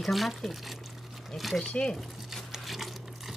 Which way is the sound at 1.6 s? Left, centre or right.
Left.